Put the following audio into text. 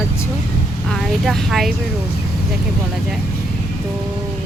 পাচ্ছ। আর এটা highway road যাকে বলা যায়। তো।